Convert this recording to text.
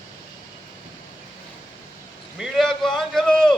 మీడియాకు ఆంక్షలు.